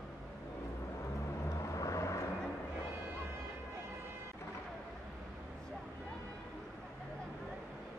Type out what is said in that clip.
(no speech)